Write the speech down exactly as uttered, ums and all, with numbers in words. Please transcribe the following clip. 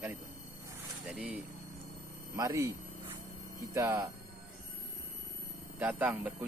Kan itu. Jadi mari kita datang berkunjung.